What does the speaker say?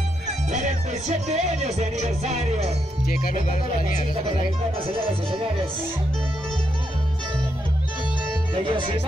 47 años de aniversario. Señoras y señores. De.